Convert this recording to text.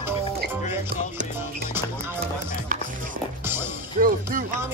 Two.